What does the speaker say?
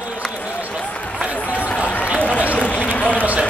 清原翔平に代わりまして。